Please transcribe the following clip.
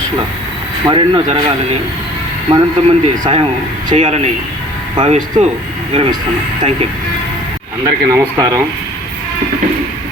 మరెన్నో జరగాలని, మరింతమంది సహాయం చేయాలని భావిస్తూ విరమిస్తున్నాను. Thank you. అందరికీ నమస్కారం.